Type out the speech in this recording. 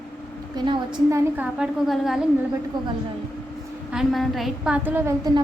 ఓకేనా? వచ్చిన దాన్ని కాపాడుకోగలగాలి, నిలబెట్టుకోగలగాలి. అండ్ మనం రైట్ పాత్లో వెళ్తున్నప్పుడు.